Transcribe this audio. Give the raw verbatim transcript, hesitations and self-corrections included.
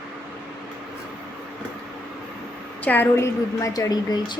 ચારોલી દૂધમાં ચડી ગઈ છે.